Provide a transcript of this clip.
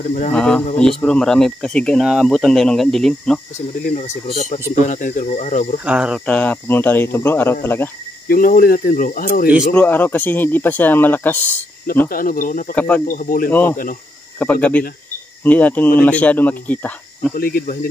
Marami pa yung Yes bro, marami kasi naabutan tayo ng dilim, no? Kasi madilim na kasi bro. Dapat puntahan natin ito bro, araw bro. Araw ta pumunta dito bro, araw talaga. Yung nahuli natin bro, araw rin bro. Yes bro, araw kasi hindi pa siya malakas, no? Napaka ano bro, napaka habulin pag ano. Kapag gabi, hindi natin masyado makikita, no? Paligid ba, hindi.